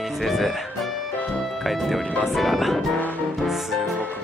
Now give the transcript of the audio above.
にせず帰っておりますが、すごく。